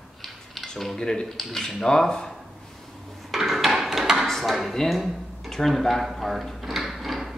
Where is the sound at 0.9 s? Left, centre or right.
Centre.